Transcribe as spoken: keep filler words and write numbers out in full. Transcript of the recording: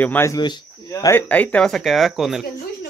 Más Lush. Ahí, ahí te vas a quedar con el...